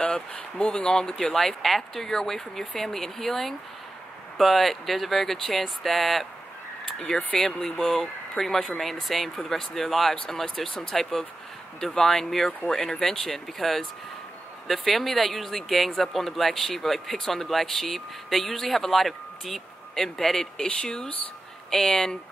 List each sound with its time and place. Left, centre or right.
0.0 s speech: left; by 6.2 s centre
7.5 s speech: centre